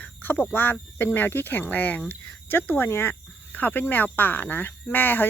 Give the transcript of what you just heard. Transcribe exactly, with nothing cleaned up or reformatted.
เขาบอกว่าเป็นแมวที่แข็งแรง เจ้าตัวเนี้ยเขาเป็นแมวป่านะ แม่เขา